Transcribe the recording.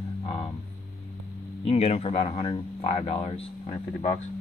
You can get them for about $105, 150 bucks.